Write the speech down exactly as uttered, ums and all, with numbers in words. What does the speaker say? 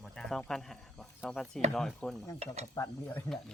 สองพันห้าบ่สองพันสี่ร้อยคนบ่ ยังตกกับปั่นเดียวนี่แหละ